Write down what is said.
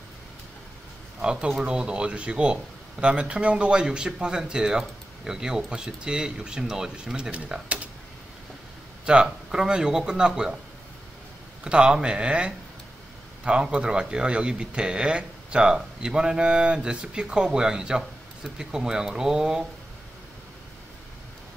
Outer glow 넣어주시고 그 다음에 투명도가 60%예요. 여기 opacity 60 넣어주시면 됩니다. 자, 그러면 요거 끝났고요. 그 다음에 다음 거 들어갈게요. 여기 밑에, 자, 이번에는 이제 스피커 모양이죠. 스피커 모양으로.